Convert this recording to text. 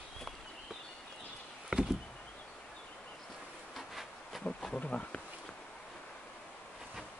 O kurwa.